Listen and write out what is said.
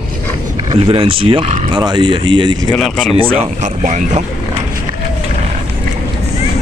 البرانجيه راه هي هذيك اللي يلا نقربوا لها. نقربوا عندها.